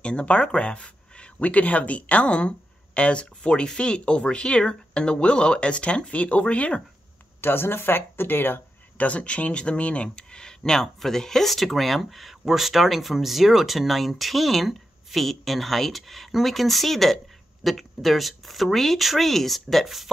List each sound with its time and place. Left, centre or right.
0.0 s speech: left
7.4 s speech: left
8.9 s speech: left; by 20.1 s centre